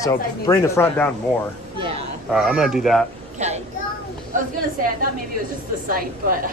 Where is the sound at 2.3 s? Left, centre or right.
Centre.